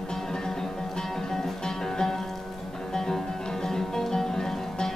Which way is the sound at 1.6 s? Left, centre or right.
Centre.